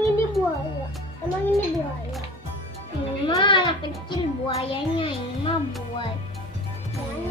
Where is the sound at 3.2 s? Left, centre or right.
Centre.